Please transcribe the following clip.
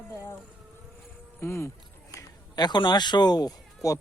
এখন আসো। কত।